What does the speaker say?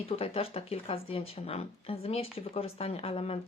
I tutaj też te kilka zdjęć się nam zmieści. Wykorzystanie elementów.